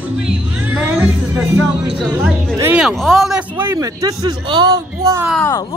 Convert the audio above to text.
Man, this is the selfies of life. Damn, all that's, wait a minute. This is all, wow.